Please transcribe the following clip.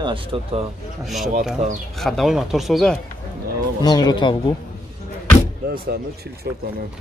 80 та, 90 та. Ходовой мотор соза? Номеро та бугу. 944 та.